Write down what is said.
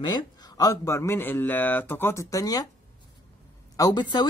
تمام، أكبر من الطاقات التانية أو بتساوي.